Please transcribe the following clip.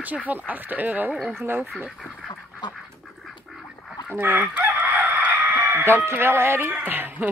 Van €8, ongelooflijk. En, dankjewel Eddie.